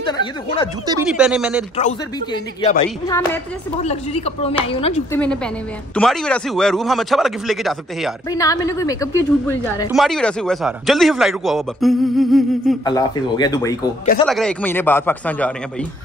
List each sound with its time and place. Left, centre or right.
0.0 s speech: centre
0.8 s a woman's voice: centre
1.8 s speech: left
5.1 s a woman's voice: centre
8.3 s a woman's voice: centre
12.8 s a woman's voice: centre